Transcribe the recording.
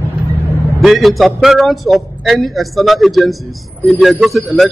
The interference of any external agencies in the Edo State election.